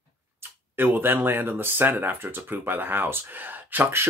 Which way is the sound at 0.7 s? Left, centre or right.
Right.